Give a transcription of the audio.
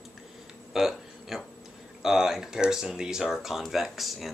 But, you know, in comparison, these are convex, and